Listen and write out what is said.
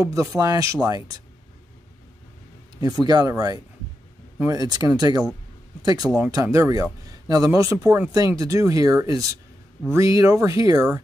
The flashlight, if we got it right. It's going to take a long time. There we go. Now the most important thing to do here is read over here.